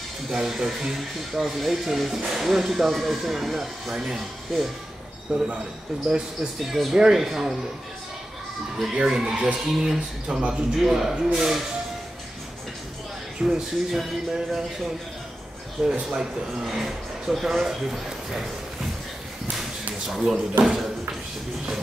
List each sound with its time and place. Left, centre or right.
0.3 s speech: centre
6.6 s speech: centre
8.9 s speech: centre
10.8 s speech: centre
13.4 s speech: centre
15.8 s speech: centre
20.1 s speech: centre